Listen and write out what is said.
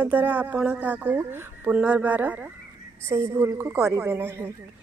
ଦ୍ୱାରା ଆପଣ ତାକୁ ପୁନର୍ବାର ସେହି ଭୁଲକୁ କରିବେ ନାହିଁ।